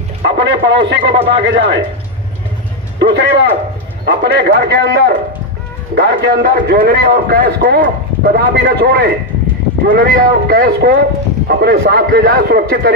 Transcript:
अपने पड़ोसी को बता के जाएं। दूसरी बात, अपने घर के अंदर ज्वेलरी और कैश को कदापि न छोड़ें। ज्वेलरी और कैश को अपने साथ ले जाएं, सुरक्षित।